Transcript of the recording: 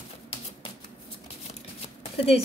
For this